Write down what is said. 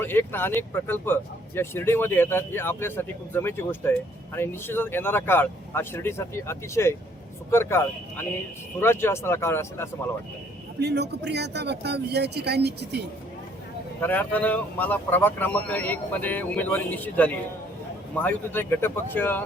एक ना अनेक प्रकल्प या शिर्डीमध्ये येतात, हे आपल्यासाठी खूप जमेची गोष्ट आहे आणि निश्चितच येणारा काळ हा शिर्डीसाठी अतिशय सुकर काळ आणि सुराज्य असणारा काळ असेल असं मला वाटतं. आपली लोकप्रियता बघता विजयाची काय निश्चिती? खऱ्या अर्थानं मला प्रभाग क्रमांक 1मध्ये उमेदवारी निश्चित झाली आहे. महायुतीचा एक घटकपक्ष.